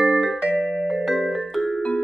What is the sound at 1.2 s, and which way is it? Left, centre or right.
Music, centre.